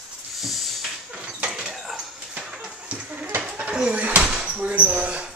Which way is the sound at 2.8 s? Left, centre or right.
Right.